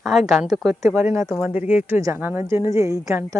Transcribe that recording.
আর গান তো করতে পারি না, তোমাদেরকে একটু জানানোর জন্য যে এই গানটা।